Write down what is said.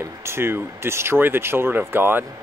To destroy the children of God.